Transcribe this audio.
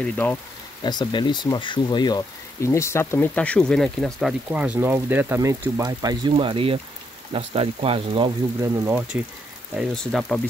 Seridó, essa belíssima chuva aí, ó. E nesse estado também tá chovendo aqui na cidade de Currais Novos, diretamente do bairro Paizinho Maria, na cidade de Currais Novos, Rio Grande do Norte. Aí você dá para